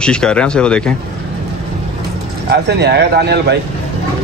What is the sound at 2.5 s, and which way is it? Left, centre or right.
Speech, right.